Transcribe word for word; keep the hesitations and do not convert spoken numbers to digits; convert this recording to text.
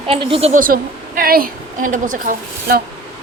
এখানটা ঢুকে বসো, এই এখানটা বসে খাও, নাও।